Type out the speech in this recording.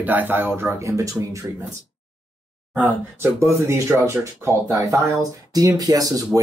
A dithiol drug in between treatments. So both of these drugs are called dithiols. DMPS is way